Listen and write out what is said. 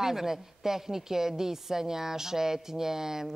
Razne tehnike disanja, šetnje,